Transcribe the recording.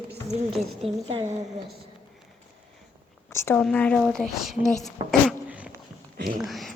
Bizim gezdiğimiz yerler burası. İşte onlar da orada. Neyse.